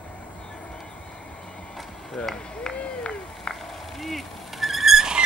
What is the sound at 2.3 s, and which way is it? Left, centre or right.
Speech, left.